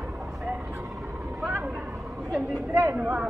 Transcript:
Sento il treno.